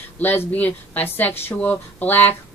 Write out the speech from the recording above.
Lesbian, bisexual, black,